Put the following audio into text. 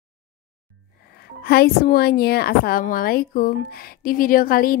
Hai semuanya, Assalamualaikum. Di video kali